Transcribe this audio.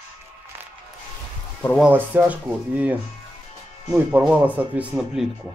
Порвала стяжку и порвала, соответственно, плитку.